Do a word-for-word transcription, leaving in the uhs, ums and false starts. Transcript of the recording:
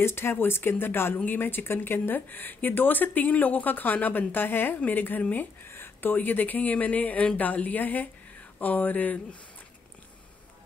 Paste है वो इसके अंदर डालूंगी मैं चिकन के अंदर। ये दो से तीन लोगों का खाना बनता है मेरे घर में। तो ये देखें, ये मैंने डाल लिया है और।